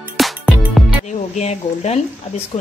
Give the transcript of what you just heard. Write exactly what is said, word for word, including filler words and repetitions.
हो गए हैं गोल्डन। अब इसको।